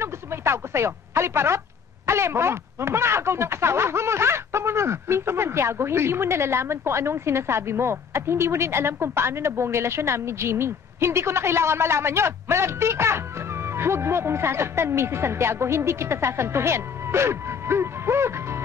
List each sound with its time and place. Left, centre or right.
0.0 s radio: right
2.0 s speech: right